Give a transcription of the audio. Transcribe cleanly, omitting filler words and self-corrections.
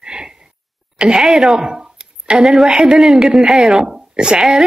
نعايرو، أنا الوحيدة اللي نقد نعايرو. تعايري.